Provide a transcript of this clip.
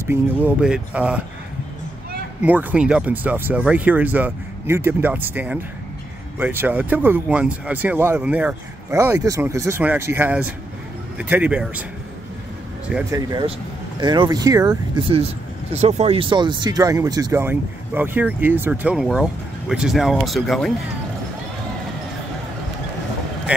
Being a little bit more cleaned up and stuff. So right here is a new Dippin' Dots stand, which typical ones, I've seen a lot of them there, but I like this one because this one actually has the teddy bears. So you got teddy bears. And then over here, this is, so far you saw the Sea Dragon, which is going. Well, here is their Tilt-A-Whirl, which is now also going.